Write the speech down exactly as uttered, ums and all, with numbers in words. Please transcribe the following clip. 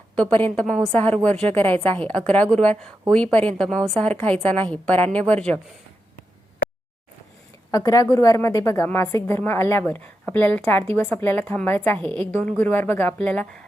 तोपर्यंत मांसाहार वर्ज्य करायचा आहे. अकरा गुरुवार होईपर्यंत मांसाहार खायचा नाही, परान्य वर्ज्य. अकरा गुरुवारमध्ये बघा मासिक धर्म आल्यावर आपल्याला चार दिवस आपल्याला थांबायचं आहे. एक दोन गुरुवार बघा आपल्याला.